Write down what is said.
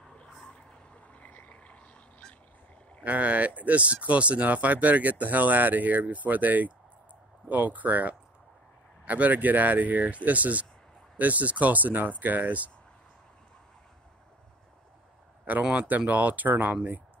All right, this is close enough. I better get the hell out of here before they... Oh, crap. I better get out of here. This is close enough, guys. I don't want them to all turn on me.